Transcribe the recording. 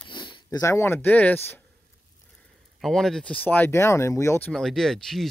Is I wanted this. I wanted it to slide down, and we ultimately did. Jeez,